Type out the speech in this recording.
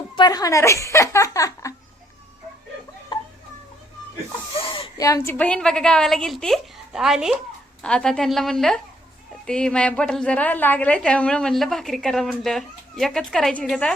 Super होणार आहे. ही आमची बहीण बघा गावाला गेलती तर आली. आता त्यांना म्हणलं ते माझ्या बटल जरा लागलंय, त्यामुळे म्हणलं भाकरी करा म्हणलं, एकच करायची होती आता.